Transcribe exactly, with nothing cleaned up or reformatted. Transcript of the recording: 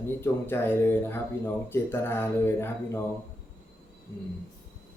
อันนี้จงใจเลยนะครับ พี่น้องเจตนาเลยนะครับ พี่น้อง อืม